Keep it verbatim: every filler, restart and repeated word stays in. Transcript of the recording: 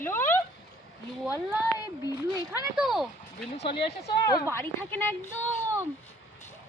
বিলু, আল্লাহ, এই বিলু এখানে তো। বিলু চলে এসেছো? ও বাড়ি থাকে না একদম।